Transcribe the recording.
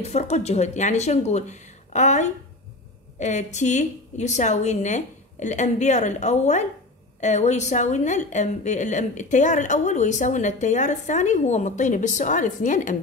فرق الجهد. يعني شو نقول؟ I T يساوي لنا الأمبير الأول ويساوي لنا التيار الأول ويساوي لنا التيار الثاني، هو مطيني بالسؤال 2 أمبير.